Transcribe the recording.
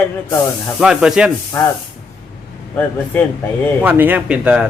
นต์ก่อนครับ 100% ครับ 100% ไปเลย งวดนี้แฮงเป็นแต่